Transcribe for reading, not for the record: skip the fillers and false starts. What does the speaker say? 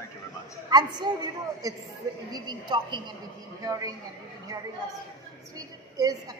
Thank you very much. And so, you know, we've been talking and we've been hearing and we've been hearing that Sweden is a